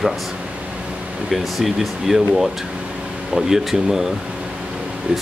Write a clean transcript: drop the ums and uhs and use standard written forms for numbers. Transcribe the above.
Drugs. You can see this ear wart or ear tumor is